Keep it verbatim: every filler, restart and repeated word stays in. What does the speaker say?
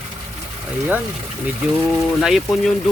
Ayan, medyo naipon yung